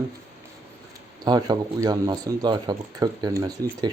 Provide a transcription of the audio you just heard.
Daha çabuk uyanmasını, daha çabuk köklenmesini teşvik.